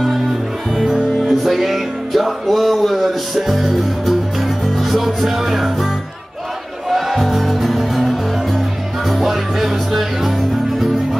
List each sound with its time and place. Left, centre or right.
0.8 s music: centre
1.3 s music: centre
6.9 s music: centre